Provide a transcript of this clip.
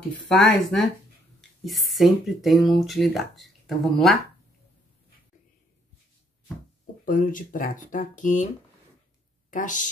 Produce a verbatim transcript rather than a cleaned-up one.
Que faz, né? E sempre tem uma utilidade. Então, vamos lá? O pano de prato tá aqui, caixinha.